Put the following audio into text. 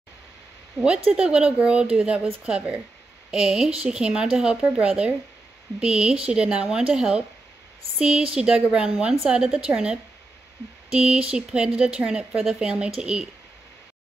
What did the little girl do that was clever? A. She came out to help her brother. B. She did not want to help. C. She dug around one side of the turnip. D. She planted a turnip for the family to eat.